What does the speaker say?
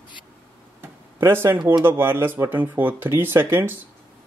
Press and hold the wireless button for 3 seconds.